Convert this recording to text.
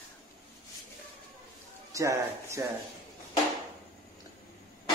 Jajan.